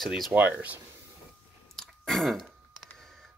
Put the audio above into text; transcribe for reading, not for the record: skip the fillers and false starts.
To these wires.